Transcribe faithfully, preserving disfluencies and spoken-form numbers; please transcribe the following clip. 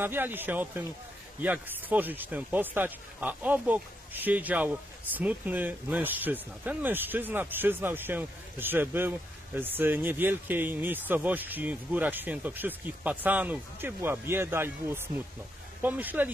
Zastanawiali się o tym, jak stworzyć tę postać, a obok siedział smutny mężczyzna. Ten mężczyzna przyznał się, że był z niewielkiej miejscowości w Górach Świętokrzyskich, Pacanów, gdzie była bieda i było smutno. Pomyśleli